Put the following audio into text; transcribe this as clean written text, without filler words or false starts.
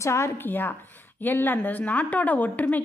கியா. எல்லாம் அந்த நாட்டோட ஒற்றுமை.